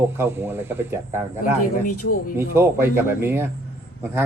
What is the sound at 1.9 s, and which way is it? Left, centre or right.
Speech, left.